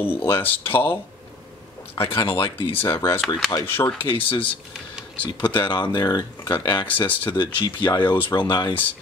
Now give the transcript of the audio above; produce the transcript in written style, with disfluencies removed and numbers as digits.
Less tall. I kind of like these Raspberry Pi short cases. So you put that on there, got access to the GPIOs real nice.